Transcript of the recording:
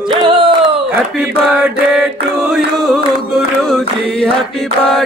Happy birthday to you Guruji, happy birthday.